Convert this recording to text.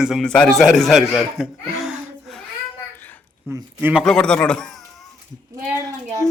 ಸುಮ್ಮನೆ. ಸಾರಿ ಸಾರಿ ಸಾರಿ ಸಾರಿ. ನಿನ್ನ ಮಕ್ಕಳು ಕೊಡ್ತಾರೆ ನೋಡು. ಬೇಡ ನಂಗೆ.